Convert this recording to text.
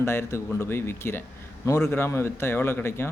12,000க்கு கொண்டு போய் விற்கிறேன். 100 கிராமை விற்றா எவ்வளோ கிடைக்கும்?